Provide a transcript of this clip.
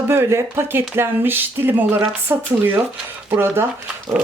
Böyle paketlenmiş dilim olarak satılıyor burada.